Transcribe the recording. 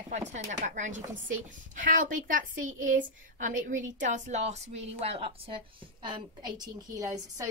If I turn that back round, you can see how big that seat is. It really does last really well, up to 18 kilos. So